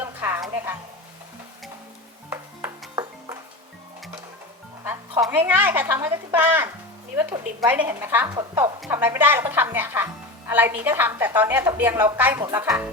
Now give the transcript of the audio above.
มขาวเนี่ยค่ะ ของง่ายๆค่ะทำให้ที่บ้าน มีวัตถุดิบไว้เนี่ยเห็นไหมคะฝนตกทำอะไรไม่ได้เราก็ทำเนี่ยค่ะ อะไรมีก็ทำแต่ตอนนี้เสบียงเราใกล้หมดแล้วค่ะ